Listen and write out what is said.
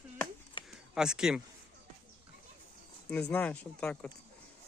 А з ким? Не знаєш, отак от.